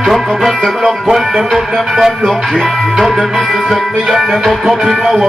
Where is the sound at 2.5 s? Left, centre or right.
Centre.